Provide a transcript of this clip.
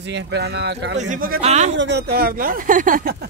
Sin esperar nada a cambio. Pues sí, porque estoy seguro que no te va a dar nada.